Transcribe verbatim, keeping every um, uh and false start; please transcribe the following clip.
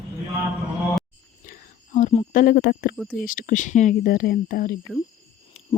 ಅವ್ರ ಮುಖದಲ್ಲೇ ಗೊತ್ತಾಗ್ತಿರ್ಬೋದು ಎಷ್ಟು ಖುಷಿಯಾಗಿದ್ದಾರೆ ಅಂತ ಅವರಿಬ್ಬರು.